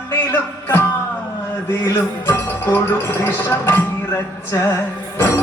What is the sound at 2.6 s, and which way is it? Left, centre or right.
Speech, left.